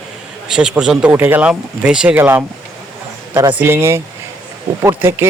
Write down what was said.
শেষ পর্যন্ত উঠে গেলাম, ভেসে গেলাম প্যারাসিলিংয়ে উপর থেকে।